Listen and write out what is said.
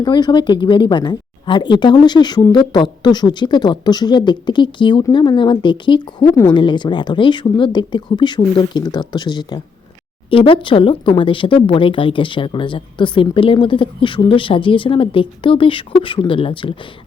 মোটামুটি সবাই টেডি বিয়ারই বানায়। আর এটা হলো সেই সুন্দর তত্ত্বসূচি। তো তত্ত্বসূচিটা দেখতে কি কিউট না, মানে আমার দেখেই খুব মনে লেগেছে, মানে এতটাই সুন্দর দেখতে, খুবই সুন্দর কিন্তু তত্ত্বসূচিটা। এবার চলো তোমাদের সাথে বরের গাড়িটা শেয়ার করা যাক। তো সিম্পলের মধ্যে দেখো কি সুন্দর সাজিয়েছে না, আমার দেখতেও বেশ খুব সুন্দর লাগছিল।